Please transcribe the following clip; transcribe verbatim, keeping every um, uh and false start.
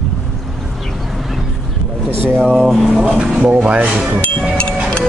맛있겠어요. 먹어봐야지 또.